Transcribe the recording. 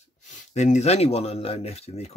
Then there's only one unknown left in the equation.